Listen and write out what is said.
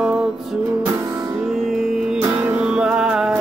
To see my.